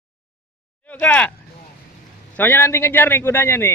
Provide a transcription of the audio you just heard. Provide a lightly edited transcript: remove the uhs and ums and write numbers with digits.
Yuk, Kak. Soalnya nanti ngejar nih kudanya nih.